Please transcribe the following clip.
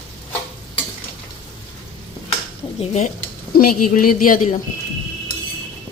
এদিকে ম্যাগিগুলি দিয়ে দিলাম।